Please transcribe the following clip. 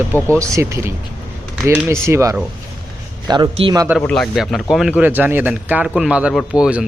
Poco C3, Realme C12। কারো কি motherboard লাগবে আপনার কমেন্ট করে জানিয়ে দেন, কার কোন মাদারবোর্ড প্রয়োজন।